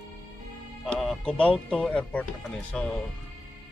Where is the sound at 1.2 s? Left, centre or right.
Centre.